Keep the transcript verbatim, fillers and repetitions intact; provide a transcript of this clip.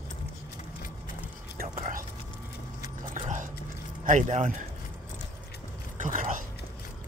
Good girl. Good girl. How you doing? Good girl.